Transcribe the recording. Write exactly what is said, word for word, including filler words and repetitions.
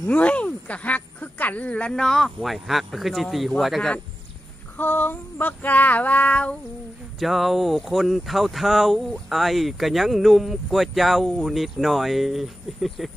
เฮ้ยก็ฮักคือกันละเนาะ ห่วยฮักก็คือสิตีหัวจังซั่น คงบ่กล้าเว้า เจ้าคนเท่าเท่าไอ้ก็ยังหนุ่มกว่าเจ้านิดหน่อย